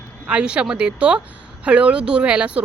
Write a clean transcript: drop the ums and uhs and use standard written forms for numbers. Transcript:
आयुष्यामध्ये तो हळूहळू दूर व्हायला सुरुवात.